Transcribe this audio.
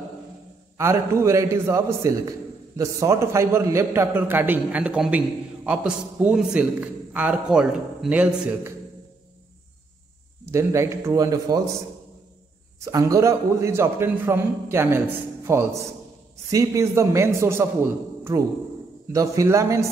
Are two varieties of silk. The short fiber left after carding and combing of spun silk are called nail silk. Then write true and false. So Angora wool is obtained from camels. False. Sheep is the main source of wool. True. The filaments